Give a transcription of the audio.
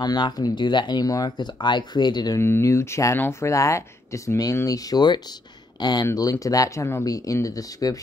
I'm not going to do that anymore because I created a new channel for that, just mainly shorts, and the link to that channel will be in the description.